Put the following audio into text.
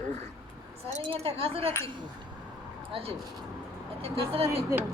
Senin yatak hazır etek mi? Hacı. Etek hazır etek mi?